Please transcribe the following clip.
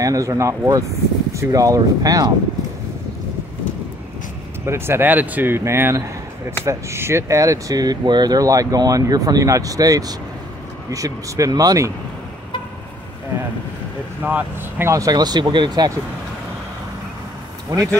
Bananas are not worth $2 a pound. But it's that attitude, man. It's that shit attitude where they're like going, you're from the United States, you should spend money. And it's not, hang on a second, let's see, we'll get a taxi. We need to.